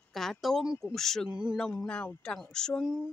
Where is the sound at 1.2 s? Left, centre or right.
Centre.